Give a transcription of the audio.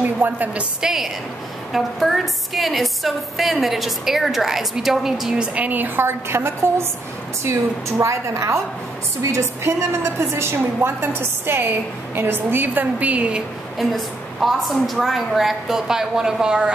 We want them to stay in. Now, bird skin is so thin that it just air dries. We don't need to use any hard chemicals to dry them out. So we just pin them in the position we want them to stay and just leave them be in this awesome drying rack built by one of our